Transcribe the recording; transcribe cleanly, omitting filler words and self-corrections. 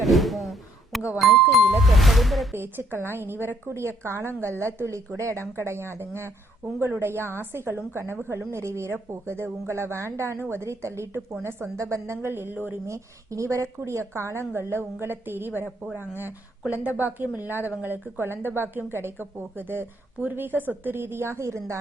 கிடைக்கும். உங்கள் வாழ்க்கையில் கெட்டதுங்கிற பேச்சுக்கெல்லாம் இனி வரக்கூடிய காலங்களில் துளி கூட இடம் கிடையாதுங்க. உங்களுடைய ஆசைகளும் கனவுகளும் நிறைவேற போகுது. உங்களை வேண்டான்னு உதறி தள்ளிட்டு போன சொந்த பந்தங்கள் எல்லோருமே இனி வரக்கூடிய காலங்களில் உங்களை தேடி வரப்போகிறாங்க. குழந்தை பாக்கியம் இல்லாதவங்களுக்கு குழந்தை பாக்கியம் கிடைக்க போகுது. பூர்வீக சொத்து ரீதியாக இருந்தாலும்.